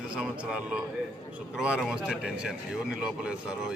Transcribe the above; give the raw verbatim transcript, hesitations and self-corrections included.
ఐదు సంవత్సరాల్లో శుక్రవారం వస్తే టెన్షన్, ఎవరిని లోపలేస్తారో.